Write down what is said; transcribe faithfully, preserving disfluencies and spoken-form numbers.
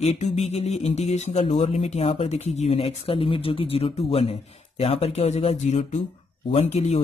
A to be के लिए integration का लोअर लिमिट यहाँ पर देखिए गिवन है, एक्स का लिमिट जो कि zero to one है, तो यहाँ पर क्या हो जाएगा zero to one के लिए।